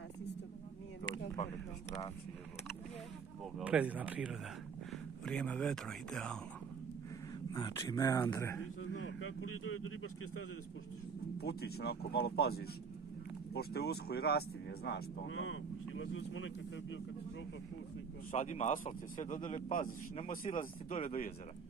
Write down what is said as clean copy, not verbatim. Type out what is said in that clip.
Isto nije ni Dođu pametni stranci, jebote. Predivna priroda, vrijeme vedro, idealno. Znači, meandre. Nisam znao kako li je dolje do ribarske staze da spuštiš. Putić onako, malo paziš. Pošto je usko i rastinje, znaš, pa onda. No, silazili smo nekad kad je bio katastrofa put neko. Sad ima asfalt, je sve dodele, paziš, nemoj silaziti dolje do jezera.